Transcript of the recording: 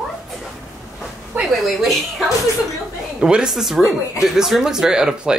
What? Wait, wait, wait, wait. How is this a real thing? What is this room? Wait, wait. This room looks very out of place.